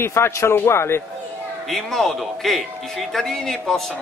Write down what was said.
Facciano uguale. In modo che i cittadini possano